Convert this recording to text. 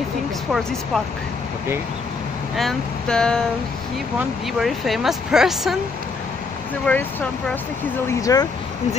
Things for this park. Okay. And he won't be very famous person. He's a very strong person. He's a leader in